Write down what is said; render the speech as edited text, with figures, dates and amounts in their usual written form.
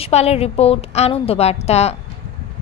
পালের রিপোর্ট, আনন্দবার্তা।